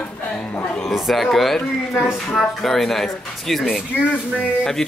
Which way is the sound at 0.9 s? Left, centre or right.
Centre.